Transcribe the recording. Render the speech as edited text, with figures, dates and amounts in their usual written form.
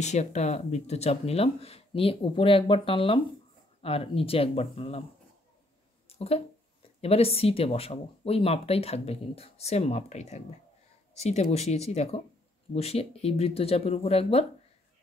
বেশি একটা বৃত্তচাপ নিলাম, নিয়ে উপরে একবার টানলাম আর নিচে একবার টানলাম। ওকে, এবারে সিতে বসাবো, ওই মাপটাই থাকবে কিন্তু, সেম মাপটাই থাকবে। সিতে বসিয়েছি, দেখো, বসিয়ে এই বৃত্তচাপের উপর একবার।